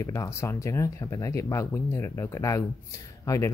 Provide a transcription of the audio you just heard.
បណ្ដោះអាសន្នអញ្ចឹងណាប៉ុន្តែគេបើកវិញនៅរដូវក្តៅហើយ។